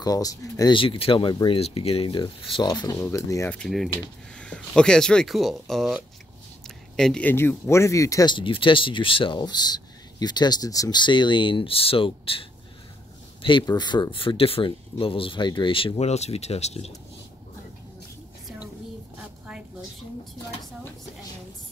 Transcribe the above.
Calls. And as you can tell, my brain is beginning to soften a little bit in the afternoon here. Okay, that's really cool. And you, what have you tested? You've tested yourselves. You've tested some saline-soaked paper for different levels of hydration. What else have you tested? So we've applied lotion to ourselves and